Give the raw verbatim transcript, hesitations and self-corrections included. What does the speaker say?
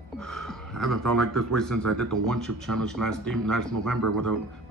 I haven't felt like this way since I did the one chip challenge last last November with a.